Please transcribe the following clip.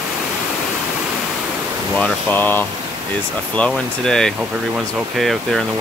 The waterfall is a-flowing today. Hope everyone's okay out there in the